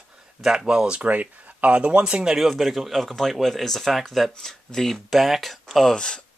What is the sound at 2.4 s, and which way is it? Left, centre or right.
Speech, centre.